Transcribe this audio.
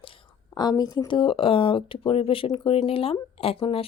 আমি কিন্তু একটু পরিবেশন করে নিলাম। এখন।